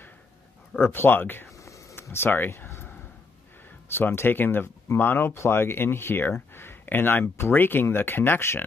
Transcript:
Or plug, sorry. So I'm taking the mono plug in here and I'm breaking the connection.